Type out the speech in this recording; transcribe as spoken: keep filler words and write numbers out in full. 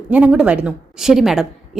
ഞാൻ അങ്ങോട്ട് വരുന്നു. ശരി മാഡം.